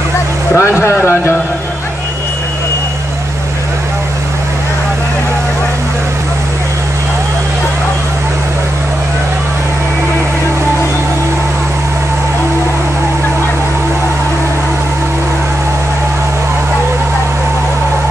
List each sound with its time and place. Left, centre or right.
0.6 s speech: left